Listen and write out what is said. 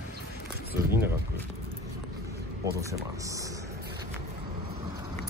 普通に長く戻せます。